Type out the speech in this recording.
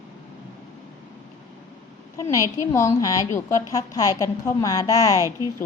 ท่านไหนที่มองหาอยู่ก็ทักทายกันเข้ามาได้ที่